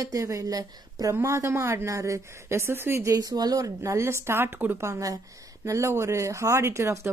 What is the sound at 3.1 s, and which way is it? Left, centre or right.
A woman's voice, right.